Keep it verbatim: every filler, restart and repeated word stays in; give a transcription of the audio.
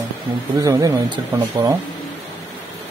புதுசாக வந்து நம்ம இன்சர்ட் பண்ண போகிறோம்.